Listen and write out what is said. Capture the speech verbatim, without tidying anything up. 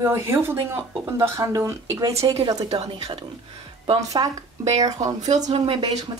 Wil heel veel dingen op een dag gaan doen. Ik weet zeker dat ik dat niet ga doen. Want vaak ben je er gewoon veel te lang mee bezig met.